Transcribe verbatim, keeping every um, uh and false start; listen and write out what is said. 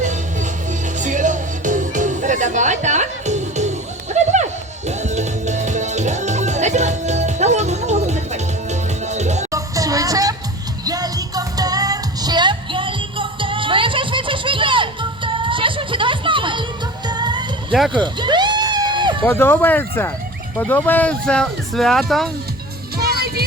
Передавай, так. Давай, давай. Надівай. На голову, на голову надівай. Швидше. Ще. Швидше, швидше, швидше. Ще швидше, давай з нами. Дякую. Подобається? Подобається свято?